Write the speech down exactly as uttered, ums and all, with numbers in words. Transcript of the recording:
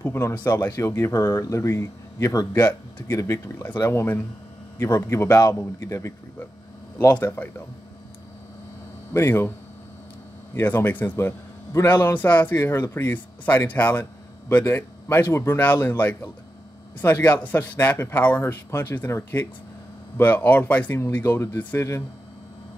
Pooping on herself, like she'll give her literally give her gut to get a victory. Like so that woman give her give a bowel movement to get that victory, but lost that fight though. But anywho, yeah, it don't make sense. But Bruna Allen on the side, I see her as a pretty exciting talent. But the, my issue with Bruna Allen, like, it's not like she got such snapping power in her punches and her kicks, but all the fights seemingly go to decision.